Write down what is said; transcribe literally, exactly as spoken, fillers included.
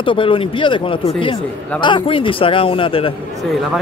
Per l'Olimpiade con la Turchia? Sì, sì. La ah, quindi sarà una delle... Sì, la.